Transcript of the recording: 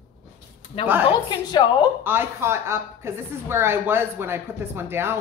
Now we both can show. I caught up because this is where I was when I put this one down.